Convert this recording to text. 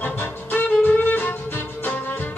(no speech)